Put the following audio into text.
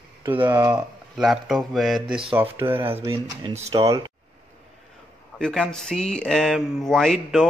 To the laptop where this software has been installed. You can see a white dot.